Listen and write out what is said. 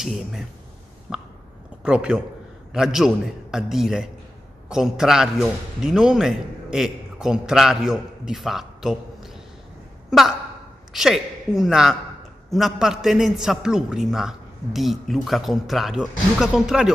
Insieme. Ma ho proprio ragione a dire contrario di nome e contrario di fatto. Ma c'è un'appartenenza plurima di Luca Contrario. Luca Contrario.